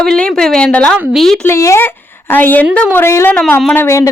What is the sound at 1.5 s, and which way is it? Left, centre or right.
Speech, left.